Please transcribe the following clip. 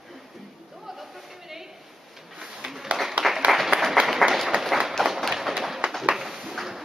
Så, då tackar vi dig.